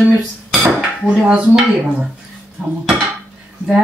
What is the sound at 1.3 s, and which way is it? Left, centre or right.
Speech, centre.